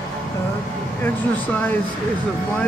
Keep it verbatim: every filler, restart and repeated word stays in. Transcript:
Uh, exercise is a vital.